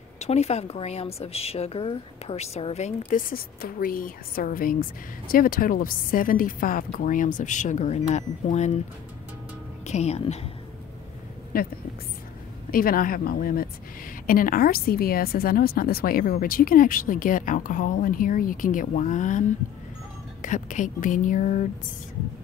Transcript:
25 grams of sugar per serving. This is 3 servings. So you have a total of 75 grams of sugar in that one can. No thanks. Even I have my limits. And in our CVS's, I know it's not this way everywhere, but you can actually get alcohol in here. You can get wine, Cupcake Vineyards.